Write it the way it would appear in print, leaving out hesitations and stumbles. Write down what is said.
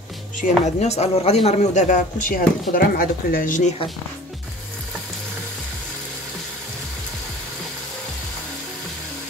شوية معدنوس. Alors غادي نرميو دابا كلشي هاد الخضرة مع دوك الجنيحات.